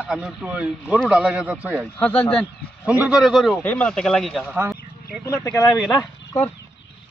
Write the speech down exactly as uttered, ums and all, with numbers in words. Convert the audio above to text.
আমি একটু ওই গরু ডালা যাচ্ছে। হ্যাঁ, যান যান। সুন্দর করে গরু। এই মাথা থেকে লাগি গা। হ্যাঁ। এই কোনা থেকে লাগবি না? কর।